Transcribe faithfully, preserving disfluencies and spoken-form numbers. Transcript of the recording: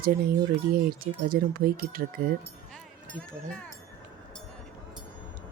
பஜனையும் ready ஆயிடுச்சு. பஜனை போய்கிட்டு இருக்கு இப்போ.